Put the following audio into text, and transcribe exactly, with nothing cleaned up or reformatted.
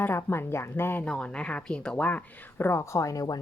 รับมันอย่างแน่นอนนะคะ เพียงแต่ว่ารอคอยในวัน